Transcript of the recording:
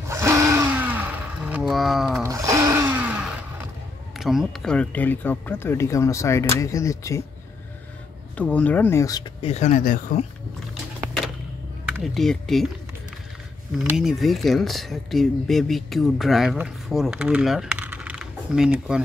Wow, চমৎকার একটি helicopter. তো এটিকে আমরা সাইডে রেখে দিচ্ছি। তো বন্ধুরা, নেক্সট এখানে দেখো, এটি একটি মিনি ভেহিকেলস, একটি baby Q driver four wheeler mini.